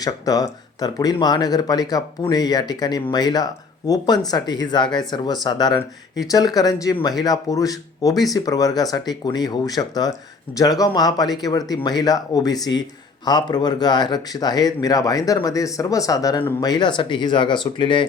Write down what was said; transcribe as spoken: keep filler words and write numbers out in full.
शकतं. तर पुढील महानगरपालिका पुणे या ठिकाणी महिला ओपनसाठी ही जागा आहे सर्वसाधारण. इचलकरंजी महिला पुरुष ओबीसी प्रवर्गासाठी कोणीही होऊ शकतं. जळगाव महापालिकेवरती महिला ओबीसी हा प्रवर्ग आरक्षित आहे. मीरा भाईंदरमध्ये सर्वसाधारण महिलासाठी ही जागा सुटलेली आहे.